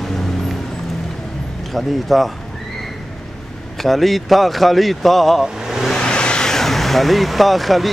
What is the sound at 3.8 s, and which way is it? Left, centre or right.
Speech, centre.